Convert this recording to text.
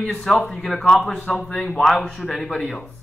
Yourself that you can accomplish something, why should anybody else?